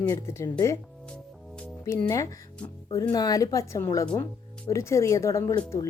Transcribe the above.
അരിഞ്ഞെടുത്തിട്ടുണ്ട്. പിന്നെ ഒരു 4 പച്ചമുളകും ഒരു ചെറിയ തുടം വെളുത്തുള്ളി.